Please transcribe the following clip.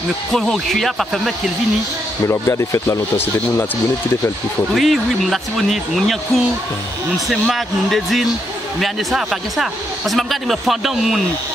Mais conjoncture pas permettre qu'il vienne. Mais l'on regarde fête là longtemps, c'était moun Latibonite qui te fait le plus fort. Oui, moun Latibonite, moun Yankou, moun Saint-Marc, moun Dédine. Mais année ça, pas que ça. Parce que je regarde pendant moun.